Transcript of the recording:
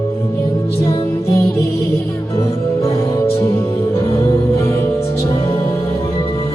ยังจำได้ดีวันแรกที่เราได้เจอ